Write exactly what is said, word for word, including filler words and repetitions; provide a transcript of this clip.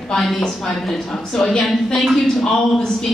By these five-minute talks. So again, thank you to all of the speakers.